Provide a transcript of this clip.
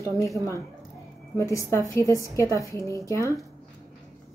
Το μείγμα με τις σταφίδες και τα φοινίκια.